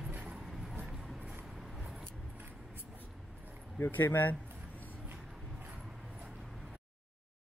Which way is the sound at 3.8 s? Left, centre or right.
Left.